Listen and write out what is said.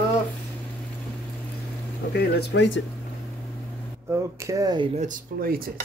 Off. Okay, let's plate it. Okay, let's plate it.